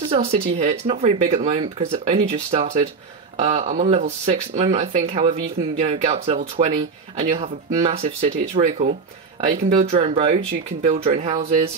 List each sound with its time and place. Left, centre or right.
0.1 s speech: right